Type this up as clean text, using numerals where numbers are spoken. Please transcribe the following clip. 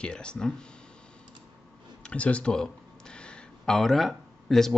Quieras, ¿no? Eso es todo. Ahora les voy